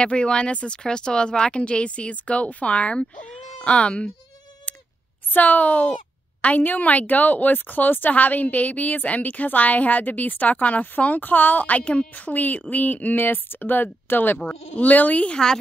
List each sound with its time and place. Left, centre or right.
0.0 s speech: left
5.3 s a woman's voice: left
12.1 s speech: left
14.8 s a woman's voice: left